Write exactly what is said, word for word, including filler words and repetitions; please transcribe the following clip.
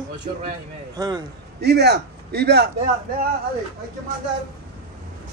Ocho ruedas y media. Ah. Y vea, y vea, vea, vea, Ale, hay que mandar.